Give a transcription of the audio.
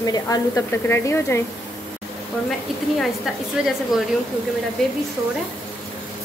मेरे आलू तब तक रेडी हो जाएं। और मैं इतनी आहिस्ता इस वजह से बोल रही हूँ क्योंकि मेरा बेबी सो रहा है।